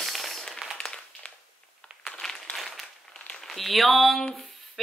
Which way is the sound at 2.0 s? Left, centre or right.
Centre.